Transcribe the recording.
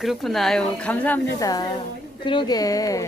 그렇구나. 아유, 감사합니다. 그러게.